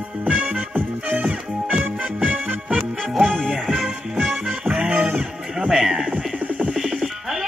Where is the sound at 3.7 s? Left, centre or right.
Centre.